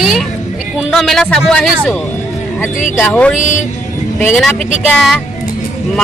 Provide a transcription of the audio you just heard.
এই কুণ্ড মেলা চাব আহিছোঁ। আজি গাহৰি, বেঙেনা পিটিকা।